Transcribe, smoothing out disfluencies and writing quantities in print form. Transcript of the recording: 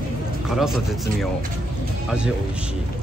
辛さ絶妙、味美味しい。